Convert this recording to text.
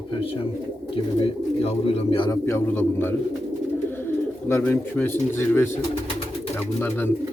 Perçem gibi bir yavruyla, bir Arap yavru da bunları. Bunlar benim kümesin zirvesi. Ya bunlardan